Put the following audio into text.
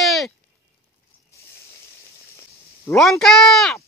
লঙ্কা।